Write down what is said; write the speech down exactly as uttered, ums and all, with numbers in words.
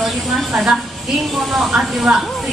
おりましたが、りんごの味は。